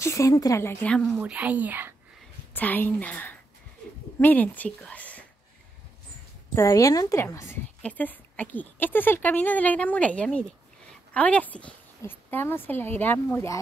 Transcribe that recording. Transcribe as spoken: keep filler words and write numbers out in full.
Aquí se entra la Gran Muralla China. Miren, chicos. Todavía no entramos. Este es aquí. Este es el camino de la Gran Muralla, mire. Ahora sí, estamos en la Gran Muralla.